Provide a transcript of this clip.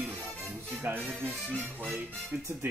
Levels. You guys are going to see me play in today's.